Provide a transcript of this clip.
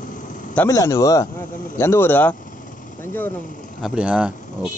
తమిళ నువ్వు? ఎంత ఊరు? తంజావూరు. அப்படியா? ఓకే.